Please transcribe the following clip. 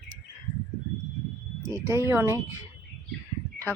এটাই অনেক।